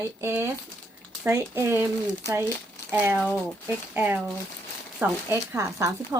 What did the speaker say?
ส์ S ไซส์ M ไซส์ L XL 2X ค่ะ 36